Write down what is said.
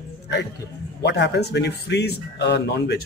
Right? Okay. What happens when you freeze a non-veg?